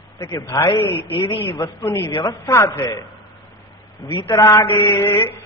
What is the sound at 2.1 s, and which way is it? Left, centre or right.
Speech, left.